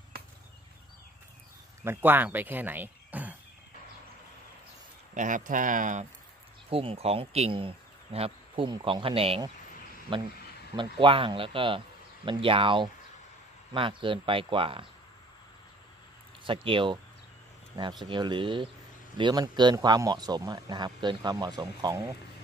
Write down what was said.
มันกว้างไปแค่ไหน นะครับ ถ้า พุ่มของกิ่งนะครับ พุ่มของแขนง มันกว้างแล้วก็มันยาว มากเกินไปกว่า สเกล นะครับสเกลหรือมันเกินความเหมาะสมนะครับ เกินความเหมาะสมของ